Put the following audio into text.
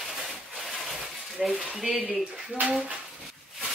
Les clés, les clous.